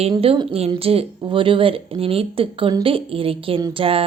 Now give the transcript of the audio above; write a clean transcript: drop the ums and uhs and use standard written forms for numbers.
வேண்டும் என்று ஒருவர் நினைத்து கொண்டு இருக்கின்றார்.